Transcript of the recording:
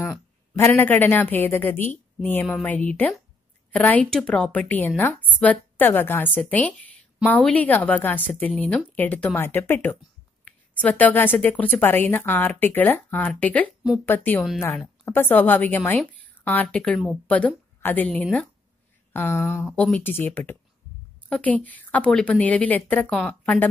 ഭരണഘടനാ ഭേദഗതി നിയമം വഴിയിട്ട് right to property എന്ന സ്വത്തവകാശത്തെ മൗലിക അവകാശത്തിൽ നിന്നും എടുത്തു മാറ്റപ്പെട്ടു. സ്വത്തവകാശത്തെക്കുറിച്ച് പറയുന്ന ആർട്ടിക്കിൾ 31 ആണ്. അപ്പൊ സ്വാഭാവികമായും ആർട്ടിക്കിൾ 30 അതിൽ നിന്ന് ഒമിറ്റ് ചെയ്യപ്പെട്ടു. ഓക്കെ, അപ്പോൾ ഇപ്പൊ നിലവിൽ എത്ര